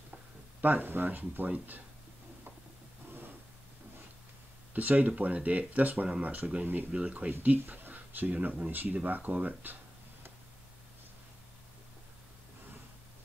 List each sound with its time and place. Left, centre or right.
0.6 s speech: right
4.7 s speech: right
7.4 s speech: right